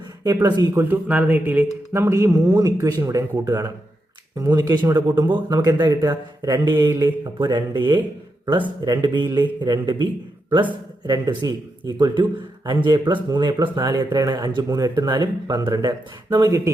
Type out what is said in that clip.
A plus equal to 4 കിട്ടിയില്ലേ? നമ്മൾ ഈ മൂന്ന് ഇക്വേഷൻ കൂടെ കൂട്ടുകയാണ്. ഈ മൂന്ന് ഇക്വേഷൻ കൂടെ കൂട്ടുമ്പോൾ നമുക്ക് എന്താ കിട്ടുക? രണ്ട് എ ഇല്ലേ? അപ്പോൾ രണ്ട് എ പ്ലസ് രണ്ട് ബി ഇല്ലേ? രണ്ട് B plus രണ്ട് C equal to 5 plus 3 plus 4 എത്രയാണ്? 5 3 8 4 12 നമുക്ക് കിട്ടി.